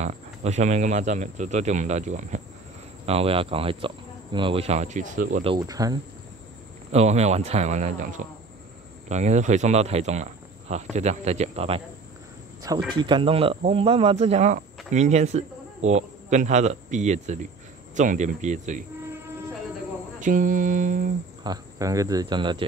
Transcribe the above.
我下面跟妈在面，走就我们到去玩片，然后我要赶快走，因为我想要去吃我的午餐。我没有晚餐，晚餐讲错，对，应该是回送到台中了。好，就这样，再见，拜拜。超级感动的红斑马自强号，明天是我跟他的毕业之旅，重点毕业之旅。好，刚刚这讲到这。